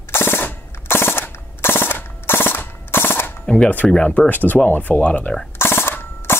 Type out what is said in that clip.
And we've got a 3-round burst as well on full auto there.